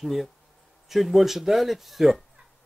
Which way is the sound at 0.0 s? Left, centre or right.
Centre.